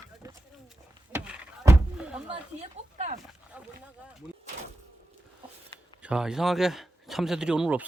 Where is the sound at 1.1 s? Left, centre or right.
Centre.